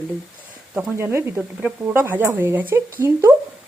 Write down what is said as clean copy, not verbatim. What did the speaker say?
তখন জানবে ভিতরটা পুরোটা ভাজা হয়ে গেছে, কিন্তু।